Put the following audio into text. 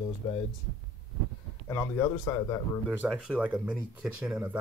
Those beds. And on the other side of that room, there's actually like a mini kitchen and a